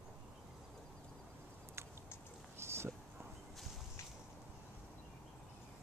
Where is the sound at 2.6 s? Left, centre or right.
Right.